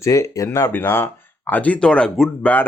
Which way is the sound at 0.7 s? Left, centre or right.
Left.